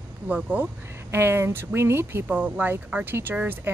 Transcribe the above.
Local, and we need people like our teachers.